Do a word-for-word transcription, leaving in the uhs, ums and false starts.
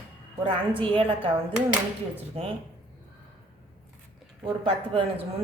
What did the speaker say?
ஒரு அஞ்சு ஏலக்காய் வந்து நுணுக்கி வச்சுருக்கேன். ஒரு பத்து பதினஞ்சு.